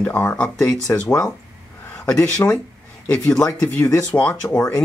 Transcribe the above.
Our updates as well. Additionally, if you'd like to view this watch or any